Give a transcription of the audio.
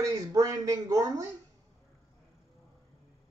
Brandon Gormley.